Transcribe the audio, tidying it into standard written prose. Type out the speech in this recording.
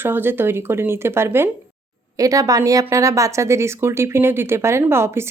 সহজে তৈরি করে নিতে পারবেন। এটা বানিয়ে আপনারা বাচ্চাদের স্কুল টিফিনেও দিতে পারেন বা অফিসে।